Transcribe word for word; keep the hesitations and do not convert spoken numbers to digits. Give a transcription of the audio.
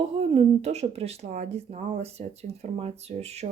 Ну, не то, що прийшла, а дізналася цю інформацію, що.